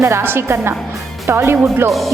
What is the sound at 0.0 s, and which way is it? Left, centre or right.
A woman's voice, right.